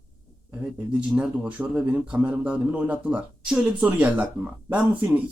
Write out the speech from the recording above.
Evet, evde cinler dolaşıyor ve benim kameramı daha demin oynattılar. Şöyle bir soru geldi aklıma. Ben bu filmi